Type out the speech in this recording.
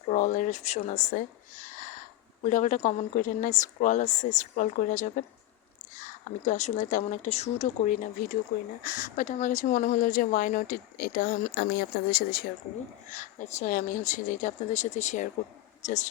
স্ক্রলের option আছে, উল্টাপাল্টা common করেন না, স্ক্রল আছে, স্ক্রল করে যাবেন। আমি তো আসলে তেমন একটা শ্যুটও করি না, ভিডিও করি না, বাট আমার কাছে মনে হলো যে why not এটা আমি আপনাদের সাথে শেয়ার করি। That's why আমি হচ্ছে যে এটা আপনাদের সাথে শেয়ার জাস্ট।